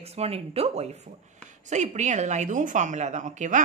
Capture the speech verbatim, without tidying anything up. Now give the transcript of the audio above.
X one into Y four. So இப்படியும் எழுதலாம். இதுவும் ஃபார்முலா தான், ஓகேவா?